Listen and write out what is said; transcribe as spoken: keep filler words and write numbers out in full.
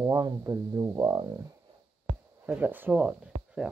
One blue one. So that's lot. So yeah.